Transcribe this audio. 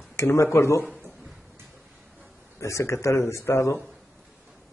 Que no me acuerdo, el secretario de Estado.